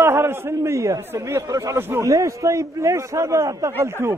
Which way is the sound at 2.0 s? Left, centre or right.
Right.